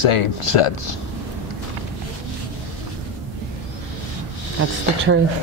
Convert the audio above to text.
Same sense. That's the truth.